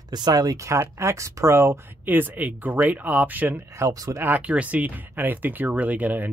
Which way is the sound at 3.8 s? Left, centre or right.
Right.